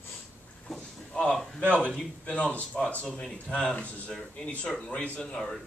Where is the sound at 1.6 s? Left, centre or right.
Left.